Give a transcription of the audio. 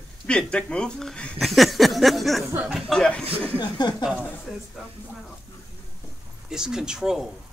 Be a dick move. Yeah. It's control.